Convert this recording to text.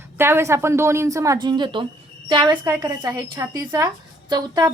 त्यावेळेस आपण 2 inch margin घेतो. त्यावेळेस काय करायचं आहे, छातीचा चौथा.